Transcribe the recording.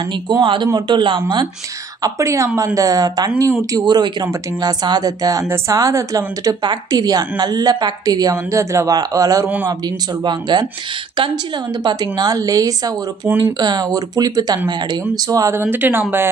நிற்கும். அது மட்டும் இல்லாமல் அப்படி நம்ம அந்த தண்ணி ஊற்றி ஊற வைக்கிறோம் பார்த்தீங்களா சாதத்தை, அந்த சாதத்தில் வந்துட்டு பாக்டீரியா, நல்ல பாக்டீரியா வந்து அதில் வளரும் அப்படின்னு சொல்லுவாங்க. கஞ்சியில் வந்து பார்த்திங்கன்னா லேசாக ஒரு புளிப்பு தன்மை அடையும். ஸோ அதை வந்துட்டு நம்ம